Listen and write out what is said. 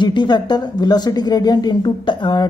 GT factor, velocity gradient into.